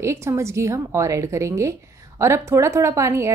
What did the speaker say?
1 चम्मच घी हम और ऐड करेंगे। और अब थोड़ा थोड़ा पानी ऐड।